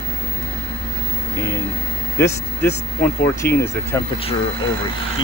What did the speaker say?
And this 114 is the temperature over